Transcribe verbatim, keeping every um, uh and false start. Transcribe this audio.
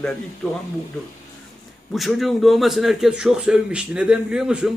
İlk doğan budur. Bu çocuğun doğmasını herkes çok sevmişti. Neden biliyor musun?